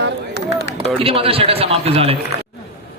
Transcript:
इथे मात्र षटक समाप्त झाले.